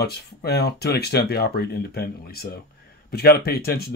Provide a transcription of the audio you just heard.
Well, to an extent, they operate independently. So, but you got to pay attention.